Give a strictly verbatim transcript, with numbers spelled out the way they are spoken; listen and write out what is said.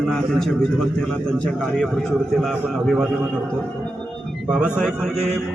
त्यांच्या विद्वत्तेला, त्यांच्या कार्यप्रचुरतेला आपण अभिवादन करतो. बाबासाहेब म्हणजे.